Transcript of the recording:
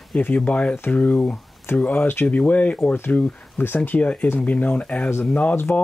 If you buy it through us, GWA, or through Licentia, it's going to be known as Nazvol.